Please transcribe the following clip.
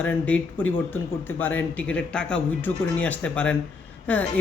Date পরিবর্তন করতে পারেন, টিকিটের টাকা উইথড্র করে নিয়ে আসতে পারেন। হ্যাঁ।